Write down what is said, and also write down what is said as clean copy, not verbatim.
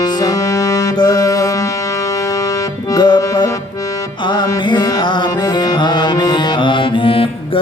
संग ग प आम्ही आम्ही आम्ही आम्ही.